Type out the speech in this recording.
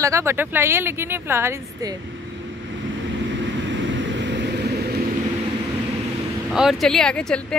लगा बटरफ्लाई है, लेकिन ये फ्लावर्स थे। और चलिए आगे चलते।